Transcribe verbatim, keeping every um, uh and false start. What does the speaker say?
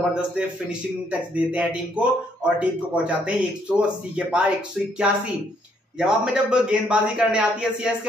जबरदस्त finishing touch देते हैं टीम को और टीम को पहुंचाते हैं एक सौ अस्सी के पार, एक सौ इक्यासी। जवाब में जब गेंदबाजी करने आती है सी एस के।